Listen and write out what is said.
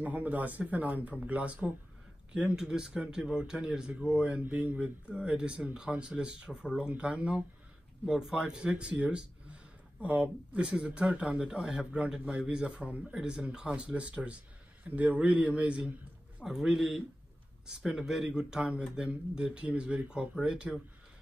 Muhammad Asif and I'm from Glasgow. Came to this country about 10 years ago and being with Addison and Khan Solicitor for a long time now, about 5-6 years. This is the third time that I have granted my visa from Addison and Khan Solicitors, and they're really amazing. I really spent a very good time with them. Their team is very cooperative.